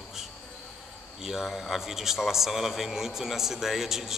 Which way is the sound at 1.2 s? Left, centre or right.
Centre.